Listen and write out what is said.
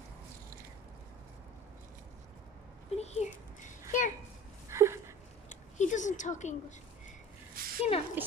Here. Here. He doesn't talk English. هنا.